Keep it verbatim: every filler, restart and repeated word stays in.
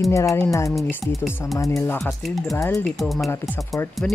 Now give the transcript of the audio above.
Itinerary namin is dito sa Manila Cathedral, dito malapit sa Fort.